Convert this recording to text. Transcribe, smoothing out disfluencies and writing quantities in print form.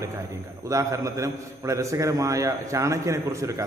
കാര്യം കാണും. ഉദാഹരണത്തിന് വളരെ രസകരമായ ചാണക്യനെ കുറിച്ചൊരു കഥ.